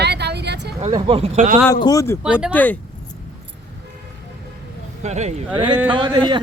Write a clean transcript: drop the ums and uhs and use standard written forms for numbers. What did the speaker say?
આવી રહ્યા છે. અલે પણ હા, ખુદ પોતે. અરે થવા દે યાર.